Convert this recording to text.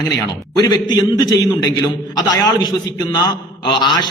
അങ്ങനെയാണോ? ഒരു വ്യക്തി എന്ത് ചെയ്യുന്നുണ്ടെങ്കിലും അത് അയാൾ വിശ്വസിക്കുന്ന.